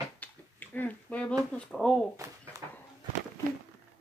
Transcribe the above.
Baby, let's go.